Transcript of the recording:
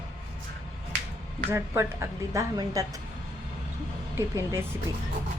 झटपट अगदी 10 मिनिटात टिफिन रेसिपी.